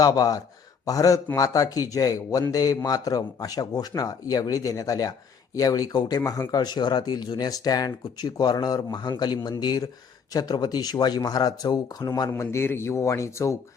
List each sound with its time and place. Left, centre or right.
0.0 s speech: left
12.4 s speech: left